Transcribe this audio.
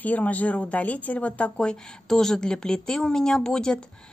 Фирма жироудалитель вот такой, тоже для плиты у меня будет.